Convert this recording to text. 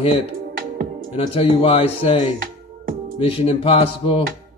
Hip. And I'll tell you why I say Mission Impossible.